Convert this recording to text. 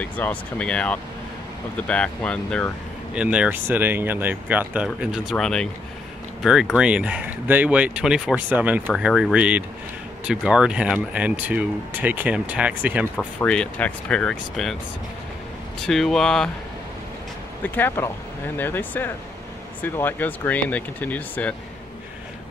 Exhaust coming out of the back one. They're in there sitting and they've got the engines running. Very green. They wait 24/7 for Harry Reid to guard him and to take him, taxi him for free at taxpayer expense to the Capitol. And there they sit. See, the light goes green, they continue to sit.